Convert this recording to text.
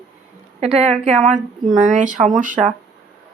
এটাই আর কি আমার মানে সমস্যা।